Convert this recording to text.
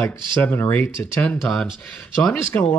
Like 7 or 8 to 10 times. So I'm just going to